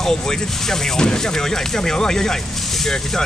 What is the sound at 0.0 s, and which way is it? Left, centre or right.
Speech, centre.